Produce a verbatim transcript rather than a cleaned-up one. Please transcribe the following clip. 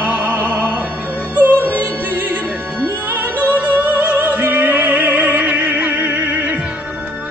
Vorrei dir, ma non Chi?